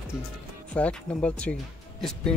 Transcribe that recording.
थी। Fact number 3, इस।